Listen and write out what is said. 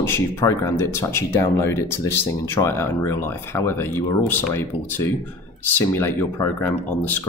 Once you've programmed it, to actually download it to this thing and try it out in real life. However, you are also able to simulate your program on the screen.